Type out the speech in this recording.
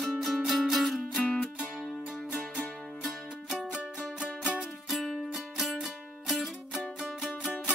(no speech)